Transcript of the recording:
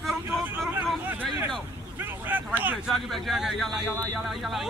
Fit him to him, fit him to him. There you go. All right, good. Jog it back, jog it back. Y'all out, y'all out, y'all out, y'all out.